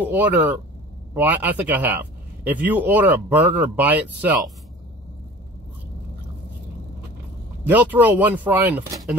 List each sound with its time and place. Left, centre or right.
0.0 s speech: centre
7.6 s speech: centre